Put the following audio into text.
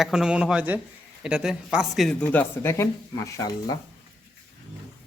এখনো মনে হয় যে এটাতে 5 কেজি দুধ আছে। দেখেন মাশাআল্লাহ।